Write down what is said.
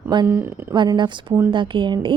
1.5 spoon దాకా వేయండి.